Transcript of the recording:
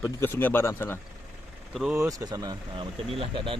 Pergi ke Sungai Baram sana. Terus ke sana. Macam inilah keadaan.